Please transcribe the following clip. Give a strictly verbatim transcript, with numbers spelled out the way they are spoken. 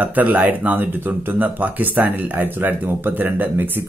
ഖത്തറിൽ ആയിരത്തി നാനൂറ്റി തൊണ്ണൂറ്റൊന്ന്, പാകിസ്ഥാനിൽ ആയിരത്തി തൊള്ളായിരത്തി മുപ്പത്തിരണ്ട്, മെക്സിക്കോ.